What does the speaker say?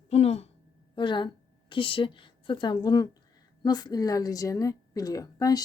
Bunu ören kişi zaten bunun nasıl ilerleyeceğini biliyor. Ben